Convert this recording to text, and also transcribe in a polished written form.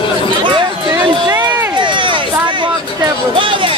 Yes, indeed. Sidewalk steppers.